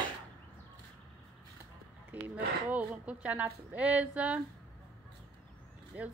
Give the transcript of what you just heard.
Aqui, meu povo, vamos curtir a natureza. Deus.